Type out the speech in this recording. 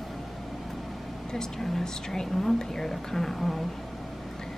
Just trying to straighten them up here. They're kind of all.